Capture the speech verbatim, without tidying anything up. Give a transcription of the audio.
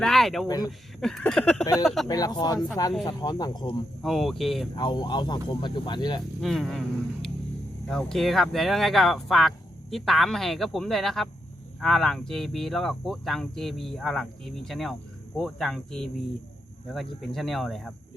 ได้เดี๋ยวผม เป็นเป็นละครสั้นสะท้อนสังคม โอเค เอาเอาสังคมปัจจุบันนี่แหละ อืมอืมอืมโอเคครับ เดี๋ยวยังไงก็ฝากติดตามให้กับผมด้วยนะครับ อาหลัง เจ บี แล้วก็โกจัง เจ บี อาหลัง เจ บี Channel โกจัง เจ บี แล้วก็จะเป็น Channel เลยครับ